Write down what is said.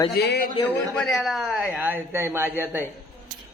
म्हणजे देऊन पण याला ह्या येत आहे, माझ्यात आहे.